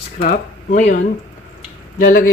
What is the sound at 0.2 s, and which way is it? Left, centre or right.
Speech, left.